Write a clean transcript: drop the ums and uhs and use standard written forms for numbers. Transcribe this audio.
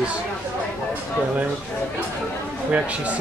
We actually